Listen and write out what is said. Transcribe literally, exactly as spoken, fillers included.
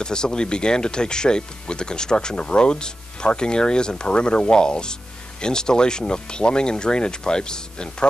The facility began to take shape with the construction of roads, parking areas, and perimeter walls, installation of plumbing and drainage pipes, and